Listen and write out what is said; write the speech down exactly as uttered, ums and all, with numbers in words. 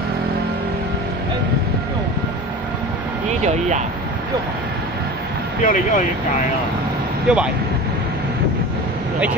一九一啊，六百，六零二也改了，六百。哎。